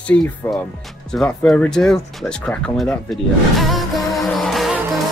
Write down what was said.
Seafoam. So without further ado, let's crack on with that video.